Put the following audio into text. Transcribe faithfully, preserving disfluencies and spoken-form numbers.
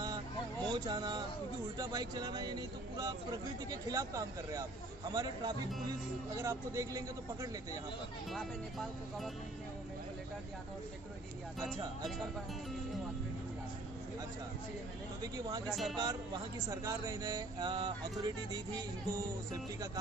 मोच आना, क्योंकि उल्टा बाइक चलाना ये नहीं तो पूरा प्रकृति के खिलाफ काम कर रहे हैं आप। हमारे ट्रैफिक पुलिस अगर आपको देख लेंगे तो पकड़ लेते हैं यहाँ पर। वहाँ पे नेपाल को गवर्नमेंट ने वो मेरे को लेटर दिया था और सिक्योरिटी दिया था। अच्छा, अच्छा। लेटर बढ़ाने के लिए वो अथॉरिटी दिया था। अच्छा, इसीलिए मैंने तो देखिए वहाँ की सरकार वहाँ की सरकार ने इन्हें अथॉरिटी दी थी, इनको सेफ्टी का।